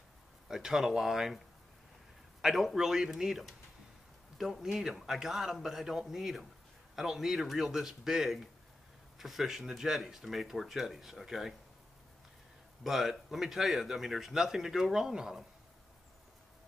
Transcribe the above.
A ton of line. I don't really even need them. Don't need them. I got them, but I don't need them. I don't need a reel this big for fishing the jetties, the Mayport jetties, okay? But let me tell you, I mean, there's nothing to go wrong on them.